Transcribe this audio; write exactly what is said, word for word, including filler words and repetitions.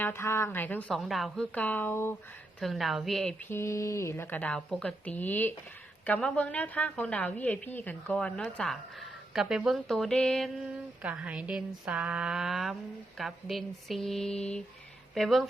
วทางให้ทั้งสองดาวคือเก่าเทิงดาว วี ไอ พี แล้วก็ดาวปกติกลับมาเบิ่งแนวทางของดาว วี ไอ พี กันก่อนเนาะจ้ะกลับไปเบิ่งโตเด่นก็ให้เด่นสามกับเด่นสี่ไปเบิ่ง